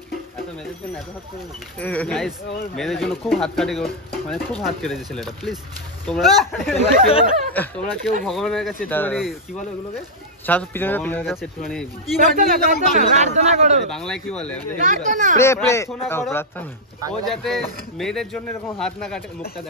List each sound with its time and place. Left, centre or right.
1.8 s speech: centre
7.1 s speech: left
7.5 s speech: centre
10.4 s speech: centre
12.2 s a man's voice: right
13.8 s speech: centre
14.8 s a man's voice: right
15.3 s speech: centre